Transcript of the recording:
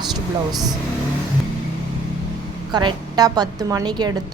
Blouse கரெக்டாக 10 மணிக்கு எடுத்து.